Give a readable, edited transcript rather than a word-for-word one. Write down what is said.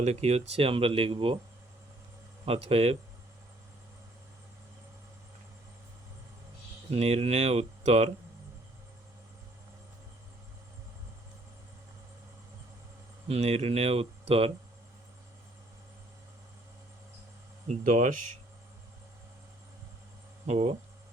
তাহলে কি হচ্ছে, আমরা লিখব অতএব নির্ণেয় উত্তর 10 ও।